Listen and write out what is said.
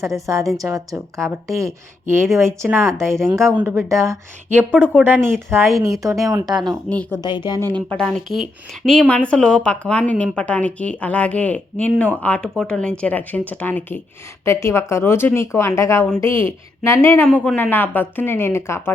సరే సాధించవచ్చు. కాబట్టి ఏది వచ్చినా ధైర్యంగా ఉండు బిడ్డ. ఎప్పుడు కూడా నీ సాయి నీతోనే ఉంటాను. నీకు ధైర్యాన్ని నింపడానికి, నీ మనసులో పక్వాన్ని నింపటానికి, అలాగే నిన్ను ఆటుపోటుల నుంచి రక్షించటానికి ప్రతి ఒక్క రోజు నీకు అండగా ఉండి నన్నే నమ్ముకున్న నా భక్తుని నేను కాపాడు.